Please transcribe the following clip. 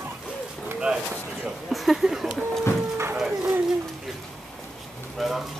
Nice. Here you go. Beautiful. Nice. Here. Right on.